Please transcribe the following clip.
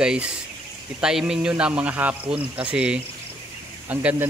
Guys, i-timing nyo na mga hapon kasi ang ganda.